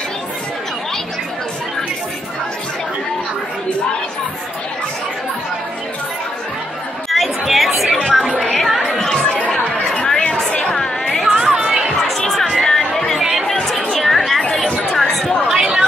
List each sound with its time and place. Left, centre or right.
7.1 s chatter: centre
8.4 s a sound: centre
8.8 s chatter: centre
9.9 s chatter: centre
10.8 s music: centre
11.3 s chatter: centre
12.3 s chatter: centre
12.6 s music: centre
13.2 s chatter: centre
13.7 s chatter: centre
15.4 s chatter: centre